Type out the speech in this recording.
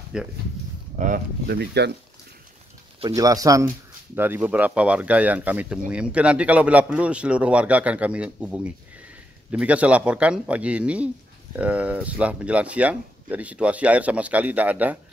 Ya, demikian penjelasan dari beberapa warga yang kami temui. Mungkin nanti kalau bila perlu seluruh warga akan kami hubungi. Demikian saya laporkan pagi ini setelah menjelang siang. Jadi situasi air sama sekali tidak ada.